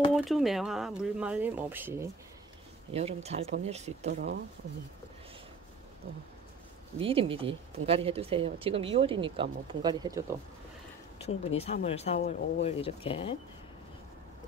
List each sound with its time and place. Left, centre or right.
0.1 s speech: centre
2.9 s speech: right
7.0 s speech: centre
11.2 s speech: left
12.2 s speech: left
12.6 s speech: centre